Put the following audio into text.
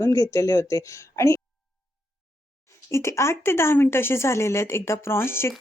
घेतलेले होते आणि इथे 8 ते 10 मिनिटं असे झालेले आहेत. एकदा प्रॉन्स चेक.